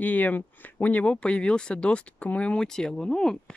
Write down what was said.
И у него появился доступ к моему телу. Ну,